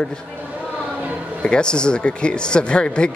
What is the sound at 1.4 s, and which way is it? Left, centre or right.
Speech, centre.